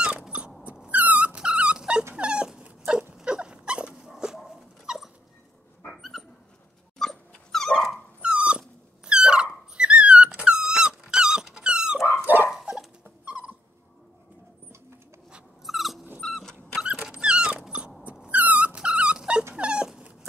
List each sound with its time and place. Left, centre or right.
0.3 s dog: right; by 8.0 s centre
8.2 s dog: centre
12.3 s dog: right
13.0 s dog: right
15.6 s dog: centre
17.2 s dog: centre